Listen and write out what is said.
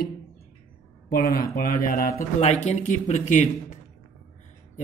पढ़ा जा रहा था। तो लाइकेन की प्रकृति।